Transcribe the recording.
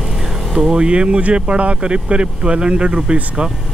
तो ये मुझे पड़ा करीब करीब 1200 रुपीज़ का।